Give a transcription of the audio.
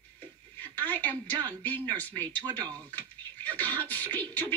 I am done being nursemaid to a dog. You can't speak to me.